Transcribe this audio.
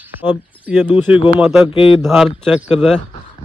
अब ये दूसरी गौ माता की धार चेक कर रहा है।